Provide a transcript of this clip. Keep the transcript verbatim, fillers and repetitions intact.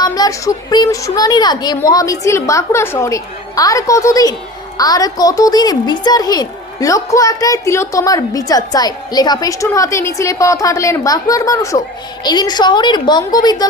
মামলার সুপ্রিম শুনানির আগে মহামিছিল বাঁকুড়া শহরে। আর কতদিন, আর কতদিন বিচারহীন? লক্ষ্য একটাই, তিলোত্তমার বিচার চাই। লেখা ফেস্টুন হাতে মিছিলে পথ হাঁটলেন বাঁকুড়ার মানুষও। এদিন শহরের বঙ্গবিদ্যালয়।